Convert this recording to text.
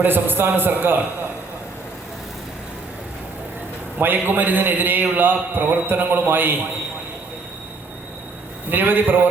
നമ്മുടെ സംസ്ഥാന സർക്കാർ മയക്കുമരുന്നിനെതിരെയുള്ള പ്രവർത്തനങ്ങളുമായി നിരവധി.